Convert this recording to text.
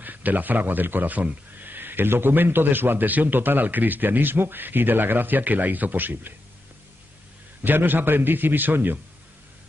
De la fragua del corazón, el documento de su adhesión total al cristianismo y de la gracia que la hizo posible. Ya no es aprendiz y bisoño.